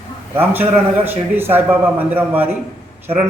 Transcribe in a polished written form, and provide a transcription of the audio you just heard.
రామచంద్రనగర్ షిర్డీ సాయిబాబా మందిరం వారి శరణ్.